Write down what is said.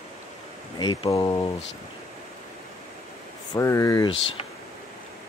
Maples, and firs.